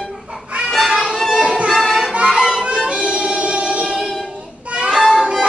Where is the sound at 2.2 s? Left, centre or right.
Right.